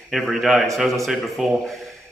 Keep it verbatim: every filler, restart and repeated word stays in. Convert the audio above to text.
every day. So as I said before,